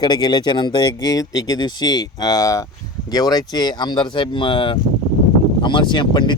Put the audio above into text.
कडे गेल्याच्या नंतर एके दिवशी गेवराईचे आमदार साहेब अमरसिंह पंडित.